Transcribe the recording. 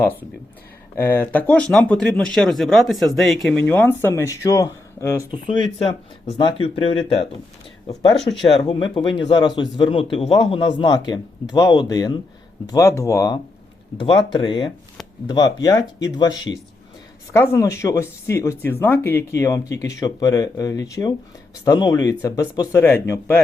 Засобів. Також нам потрібно ще розібратися з деякими нюансами, що стосуються знаків пріоритету. В першу чергу ми повинні зараз ось звернути увагу на знаки 2.1, 2.2, 2.3, 2.5 і 2.6. Сказано, що ось всі ось ці знаки, які я вам тільки що перелічив, встановлюються безпосередньо перед.